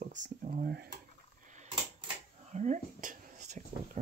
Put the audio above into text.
Looks newer. All right, let's take a look.